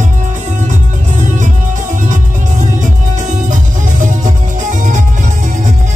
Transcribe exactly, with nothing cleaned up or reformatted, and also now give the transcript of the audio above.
(no speech)